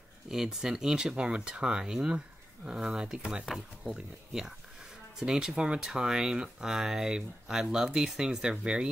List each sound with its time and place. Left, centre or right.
0.3 s speech: centre